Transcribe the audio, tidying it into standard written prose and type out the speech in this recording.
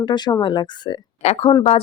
সময় লাগছে। এখন।